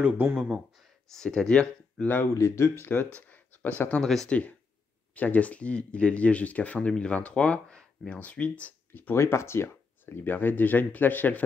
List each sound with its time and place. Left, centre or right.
0.0 s speech: right
0.4 s speech: centre
1.1 s speech: centre
2.3 s speech: left
3.2 s a sound: left
4.0 s speech: centre
4.3 s speech: left
9.1 s speech: left